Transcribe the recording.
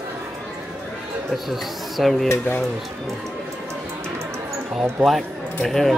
This is $78. All black for him.